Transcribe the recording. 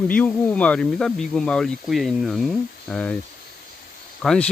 미구 마을입니다. 미구 마을 입구에 있는.